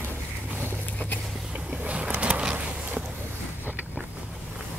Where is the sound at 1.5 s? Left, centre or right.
Right.